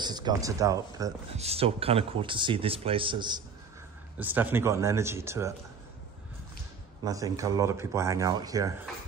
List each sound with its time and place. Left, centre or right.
0.0 s speech: centre
1.3 s speech: right
4.2 s speech: centre
7.1 s speech: centre